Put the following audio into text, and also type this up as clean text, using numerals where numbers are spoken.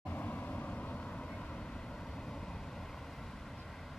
(no speech)